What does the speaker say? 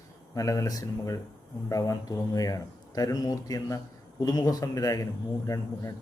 നല്ല നല്ല സിനിമകൾ ഉണ്ടാവാൻ തുടങ്ങുകയാണ്. തരുൺ മൂർത്തി എന്ന പുതുമുഖ സംവിധായകനും.